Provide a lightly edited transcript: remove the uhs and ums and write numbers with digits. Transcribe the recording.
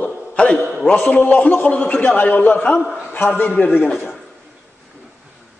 Qarang, Rasulullohning qo'lida turgan ayollar ham parda ilib ber degan ekan.